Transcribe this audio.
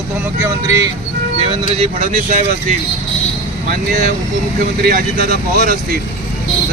उपमुख्यमंत्री देवेंद्रजी फडणवीस साहेब असतील, माननीय उपमुख्यमंत्री अजितदादा पवार असतील.